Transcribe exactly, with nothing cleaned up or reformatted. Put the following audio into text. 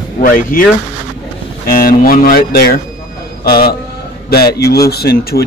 right here and one right there uh, that you loosen to